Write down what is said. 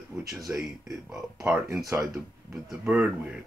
which is a part inside the bird where it